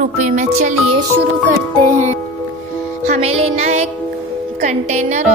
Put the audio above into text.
रुपये में। चलिए शुरू करते हैं। हमें लेना है कंटेनर।